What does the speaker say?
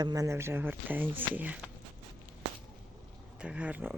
У мене вже гортензія. Так гарно.